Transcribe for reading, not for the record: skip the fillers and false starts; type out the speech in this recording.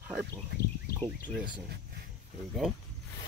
Hypercoat dressing. Here we go.